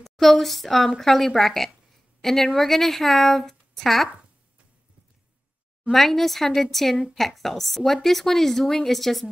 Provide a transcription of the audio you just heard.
Close curly bracket. And then we're going to have top minus 110 pixels. What this one is doing is just